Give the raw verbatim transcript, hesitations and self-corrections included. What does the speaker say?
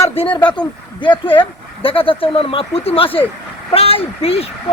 দিনের বেতন দিয়ে থুয়ে দেখা যাচ্ছে ওনার মা প্রতি মাসে প্রায় বিশ।